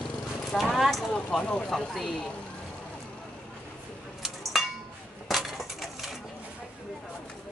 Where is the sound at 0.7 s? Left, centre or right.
Centre.